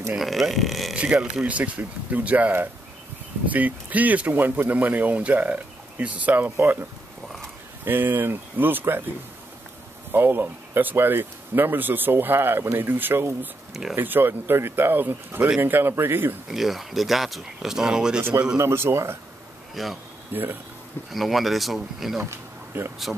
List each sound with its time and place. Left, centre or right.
0.2 s speech: centre
0.9 s speech: centre
6.5 s speech: right
10.1 s speech: right
16.4 s speech: centre
18.6 s speech: right
19.7 s speech: centre
20.3 s speech: right
21.1 s speech: centre
22.2 s a sound: right